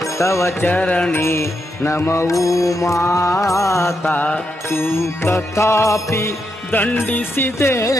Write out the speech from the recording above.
ತವ ಚರಣಿ ನಮವು ಮಾತಾ. तू तथापि ದಂಡಿಸಿದೆ.